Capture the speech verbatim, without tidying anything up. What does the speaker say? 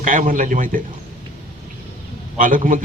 काय म्हणली माहितीये का पालकमंत्री?